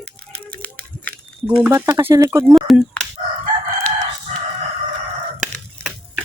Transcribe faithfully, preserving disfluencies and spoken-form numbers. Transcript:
Gubat na kasi likod mo.